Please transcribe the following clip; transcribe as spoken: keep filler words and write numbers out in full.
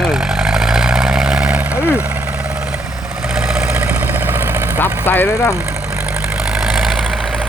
เออ สับใส่เลยนะ